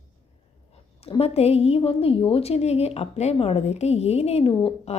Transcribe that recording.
ಮತ್ತು ಈ ಒಂದು ಯೋಜನೆಗೆ ಅಪ್ಲೈ ಮಾಡೋದಕ್ಕೆ ಏನೇನು